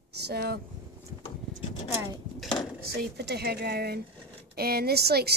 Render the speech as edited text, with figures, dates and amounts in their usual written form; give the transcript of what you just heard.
So, alright. So you put the hairdryer in, and this like